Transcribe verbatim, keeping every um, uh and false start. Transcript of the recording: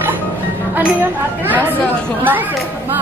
Ano yun, ate? Maso. Maso.